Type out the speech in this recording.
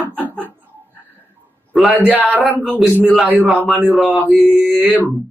Pelajaran kok Bismillahirrahmanirrahim.